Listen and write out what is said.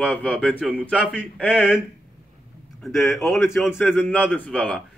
Rav Ben Zion Mutzafi, and the Or Letzion says another svara.